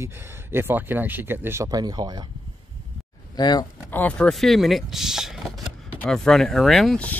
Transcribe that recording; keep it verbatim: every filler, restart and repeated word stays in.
if I can actually get this up any higher. Now, after a few minutes, I've run it around.